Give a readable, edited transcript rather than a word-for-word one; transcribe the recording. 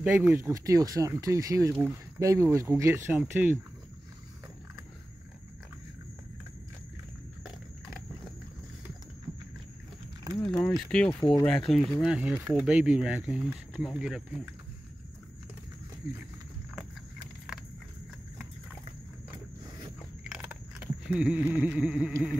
Baby was gonna steal something too. Baby was gonna get some too. There's only still 4 raccoons around here, 4 baby raccoons. Come on, get up here.